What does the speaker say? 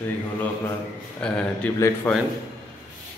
এই হলো আপনার টিউবলাইট পয়েন্ট।